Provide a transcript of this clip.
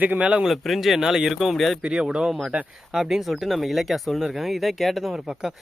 இதுக்கு மேலே உங்களை பிரிஞ்சு என்னால் இருக்கவும் முடியாது, பிரிய விடவும் மாட்டேன் அப்படின்னு சொல்லிட்டு நம்ம இலக்கியா சொல்லிருக்காங்க. இதை கேட்டதும் ஒரு பக்கம்.